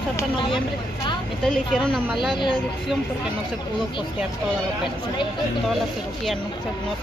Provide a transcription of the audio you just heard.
Para noviembre. Entonces le hicieron la mala reducción porque no se pudo costear toda la operación, toda la cirugía no se.